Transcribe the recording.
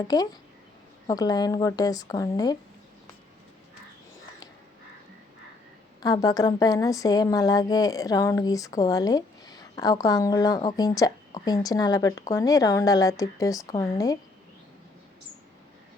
అలాగే ఒక లైన్ కొట్టేసుకోండి. ఆ బకరం పైన సేమ్ అలాగే రౌండ్ గీసుకోవాలి. ఒక అంగుళం, ఒక ఇంచుని అలా పెట్టుకొని రౌండ్ అలా తిప్పేసుకోండి.